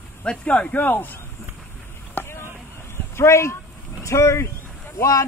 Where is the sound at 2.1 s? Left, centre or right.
Left.